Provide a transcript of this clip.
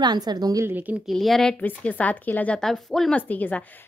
Answer दूंगी, लेकिन clear है, ट्विस्ट के साथ खेला जाता है, फुल मस्ती के साथ।